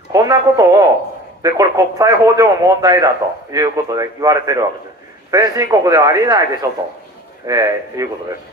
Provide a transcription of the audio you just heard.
こんなことを、で、これ国際法上も問題だということで言われてるわけです。先進国ではありえないでしょと、いうことです。